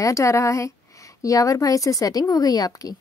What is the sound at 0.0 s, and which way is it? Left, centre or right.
A woman's voice, left.